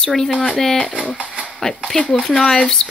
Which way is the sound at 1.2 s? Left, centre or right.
Right.